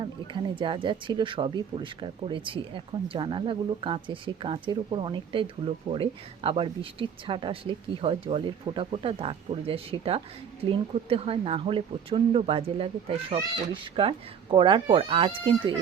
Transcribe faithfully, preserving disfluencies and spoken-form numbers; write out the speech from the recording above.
এখানে যা যা ছিল সবই পরিষ্কার করেছি। এখন জানালাগুলো কাঁচের, সেই কাঁচের ওপর অনেকটাই ধুলো পড়ে। আবার বৃষ্টির ছাট আসলে কি হয়, জলের ফোঁটা ফোঁটা দাগ পড়ে যায়, সেটা ক্লিন করতে হয়, না হলে প্রচণ্ড বাজে লাগে। তাই সব পরিষ্কার করার পর আজ কিন্তু।